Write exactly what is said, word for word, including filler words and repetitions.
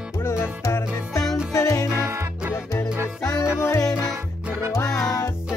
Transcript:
Por las tardes tan serenas, por las verdes alboredas, me robaste.